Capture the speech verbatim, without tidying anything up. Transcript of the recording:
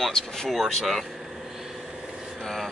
Once before, so uh,